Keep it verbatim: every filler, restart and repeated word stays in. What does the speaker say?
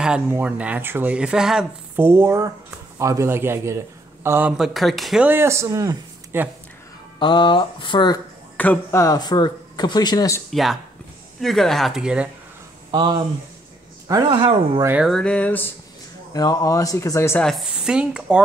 Had more naturally. If it had four, I'd be like, yeah, I get it. Um, but Kirkilius, mm, yeah. Uh, for uh, for completionists, yeah, you're gonna have to get it. Um, I don't know how rare it is, in all honesty, because like I said, I think.